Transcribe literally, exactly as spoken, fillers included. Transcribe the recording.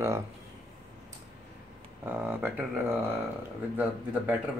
Uh, uh, better uh, with the with a better.